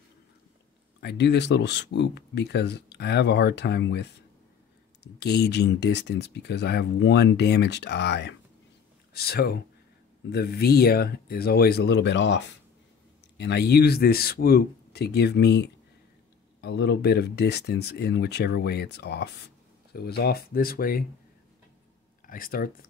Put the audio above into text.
I do this little swoop because I have a hard time with gauging distance because I have one damaged eye. So the via is always a little bit off. And I use this swoop to give me a little bit of distance in whichever way it's off. So it was off this way. I start